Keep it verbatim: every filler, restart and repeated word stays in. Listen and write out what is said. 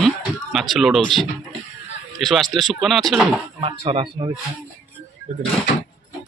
ମାଛ ଲୋଡ଼ ହେଉଛି। ଏସବୁ ଆସିଥିଲେ ଶୁଖୁଆ ନା ମାଛ ସବୁ? ମାଛ ଆସୁନ ଦେଖିବା।